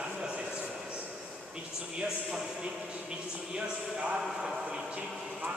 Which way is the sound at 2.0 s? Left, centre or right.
Centre.